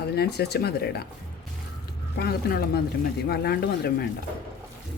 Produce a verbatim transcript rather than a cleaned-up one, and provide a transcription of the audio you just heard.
അതിനനുസരിച്ച് മധുരം ഇടാം. പാകത്തിനുള്ള മധുരം മതി, വല്ലാണ്ട് മധുരം വേണ്ട.